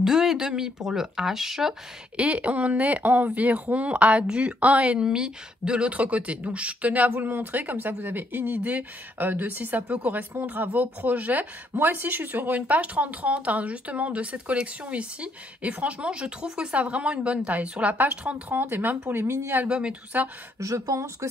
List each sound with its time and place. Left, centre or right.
0.0 s speech: centre
2.1 s speech: right
5.0 s speech: centre; by 7.1 s right
7.1 s speech: right
10.4 s speech: right
11.7 s speech: right
18.5 s speech: right
19.7 s speech: right